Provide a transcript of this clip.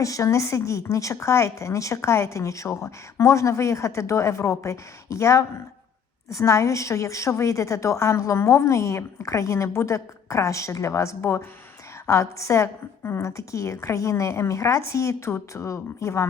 Що не сидіть, не чекайте, не чекайте нічого. Можна виїхати до Європи. Я знаю, що якщо ви йдете до англомовної країни, буде краще для вас, бо це такі країни еміграції, тут і вам.